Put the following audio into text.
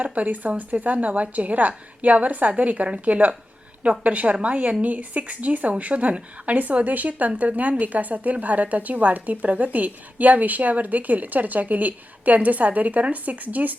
परिसंस्थेचा नवा चेहरा यावर सादरीकरण केलं. डॉक्टर शर्मा यांनी 6G संशोधन आणि स्वदेशी तंत्रज्ञान विकासातील भारताची वाढती प्रगती या विषयावर देखील चर्चा केली. त्यांचे सादरीकरण 6G.